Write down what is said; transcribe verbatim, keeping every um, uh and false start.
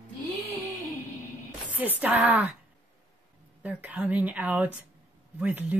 Sister! They're coming out with